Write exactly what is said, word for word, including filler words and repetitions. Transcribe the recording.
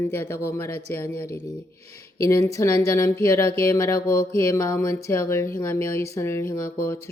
담대하다고 말하지 아니하리니 이는 천한 자는 비열하게 말하고 그의 마음은 죄악을 행하며 위선을 행하고.